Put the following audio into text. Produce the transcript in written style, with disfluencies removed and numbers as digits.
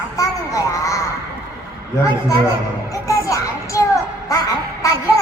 낫다는 거야. 아니 나는 끝까지 안 깨워. 난 일어나.